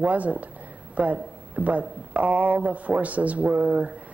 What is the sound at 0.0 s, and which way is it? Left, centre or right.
Speech, right.